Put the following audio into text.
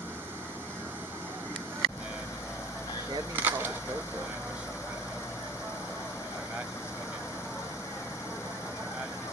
They haven't even called the coach yet. I imagine it's gonna get.